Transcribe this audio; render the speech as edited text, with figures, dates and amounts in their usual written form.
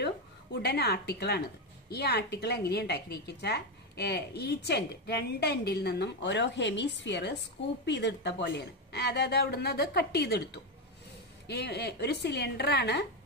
ഒരു വുഡൻ ആർട്ടിക്കിളാണിത്. ഈ ആർട്ടിക്കിൾ എങ്ങനെയാണ് ഉണ്ടാക്കിയിരിക്കുക? ഈച്ച് എൻഡ്, രണ്ട് എൻഡിൽ നിന്നും ഓരോ ഹെമിസ്ഫിയർ സ്കൂപ്പ് ചെയ്തെടുത്ത പോലെയാണ്. അതായത് അവിടുന്ന് അത് കട്ട് ചെയ്തെടുത്തു. ഈ ഒരു സിലിണ്ടറാണ്.